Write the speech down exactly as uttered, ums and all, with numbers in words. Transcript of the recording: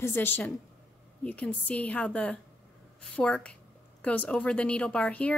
Position. You can see how the fork goes over the needle bar here.